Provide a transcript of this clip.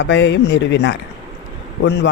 சபையையும் நிறுவினார். உன்.